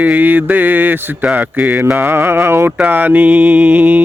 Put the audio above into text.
এই দেশটাকে নাও টানি।